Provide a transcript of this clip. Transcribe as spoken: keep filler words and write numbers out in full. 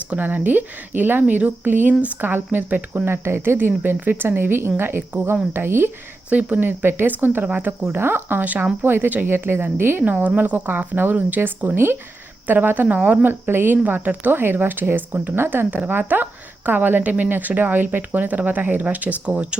చేసుకున్నానండి. ఇలా మీరు క్లీన్ స్కాల్ప్ మీద పెట్టుకున్నట్టయితే దీని బెనిఫిట్స్ అనేవి ఇంకా ఎక్కువగా ఉంటాయి. సో ఇప్పుడు నేను పెట్టేసుకున్న తర్వాత కూడా షాంపూ అయితే చెయ్యట్లేదండి. నార్మల్గా ఒక half an hour ఉంచేసుకొని తర్వాత నార్మల్ ప్లెయిన్ వాటర్తో హెయిర్ వాష్ చేసుకుంటున్నా. దాని తర్వాత కావాలంటే మీరు next day oil పెట్టుకొని తర్వాత హెయిర్ వాష్ చేసుకోవచ్చు.